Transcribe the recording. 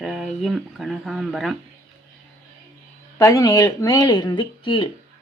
இம் கனகாம்பரம். 17. மேலிருந்து கீழ்.